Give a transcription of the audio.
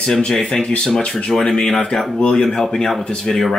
It's MJ. Thank you so much for joining me, and I've got William helping out with this video right